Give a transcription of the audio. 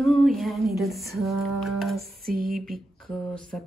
यहाँनिर छ सिबीको।